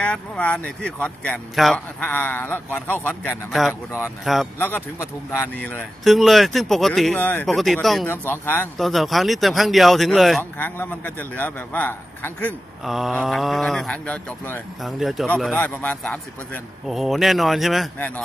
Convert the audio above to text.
สเมื่อวานเนี่ยที่ขอนแก่น ครับ แล้วก่อนเข้าขอนแก่นน่ะมาจากอุดรน่ะ ครับ แล้วก็ถึงปทุมธานีเลย ถึงเลยซึ่งปกติ ถึงเลย ปกติต้อง เติมสองครั้ง ตอนสองครั้งนี่เติมครั้งเดียวถึงเลย สองครั้งแล้วมันก็จะเหลือแบบว่าครั้งครึ่ง อ๋อ ถังครึ่งอันนี้ถังเดียวจบเลย ถังเดียวจบเลย ก็ได้ประมาณ 30% โอ้โห แน่นอนใช่ไหม แน่นอน